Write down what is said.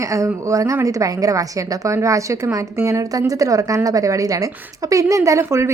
ഉറങ്ങാൻ വേണ്ടിയിട്ട് ഭയങ്കര വാശിയുണ്ട്. അപ്പോൾ അവന്റെ വാശിയൊക്കെ മാറ്റിയിട്ട് ഞാനൊരു തഞ്ചത്തിൽ ഉറക്കാനുള്ള പരിപാടിയിലാണ്. അപ്പോൾ ഇന്ന് എന്തായാലും ഫുൾ.